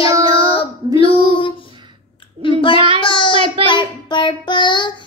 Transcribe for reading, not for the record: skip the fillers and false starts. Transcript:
Yellow, blue, purple, purple.